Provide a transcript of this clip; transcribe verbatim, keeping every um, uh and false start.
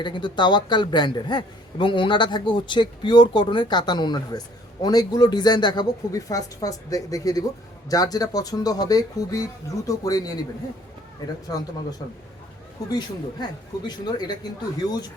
এটা কিন্তু তাওয়াক্কাল ব্র্যান্ডের, হ্যাঁ, এবং ওনাটা থাকবে হচ্ছে পিওর কটনের কাতান ওনার ড্রেস। অনেকগুলো ডিজাইন দেখাবো, খুবই ফাস্ট ফাস্ট দেখিয়ে দিব। যার যেটা পছন্দ হবে খুবই দ্রুত করে নিয়ে নেবেন। হ্যাঁ, এটা সরান্ত মাগো সরান্ত, খুবই সুন্দর, হ্যাঁ, খুবই সুন্দর। এটা কিন্তু হিউজ।